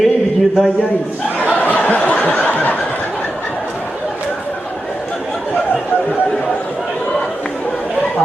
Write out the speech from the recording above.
В діда яйця.